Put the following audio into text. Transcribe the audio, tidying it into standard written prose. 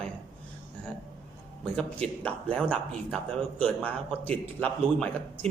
นะฮะ เหมือนกับจิตดับแล้วดับอีกดับแล้วเกิดมาพอจิตรับรู้ใหม่ก็ที่